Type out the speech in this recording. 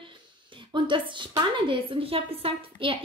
Und das Spannende ist, und ich habe gesagt, er